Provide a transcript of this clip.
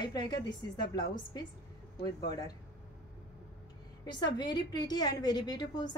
रहेगा। This is the blouse piece with border. It's a very pretty and very beautiful.